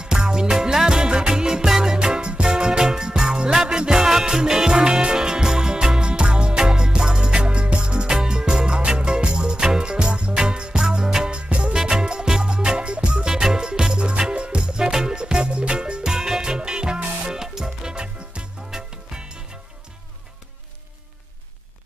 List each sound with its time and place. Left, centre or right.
0.0 s music: centre